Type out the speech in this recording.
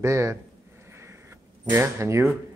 Bed. Yeah, and you?